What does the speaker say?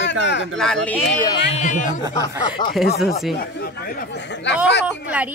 La Lidia. Eso sí. Ojos claritos.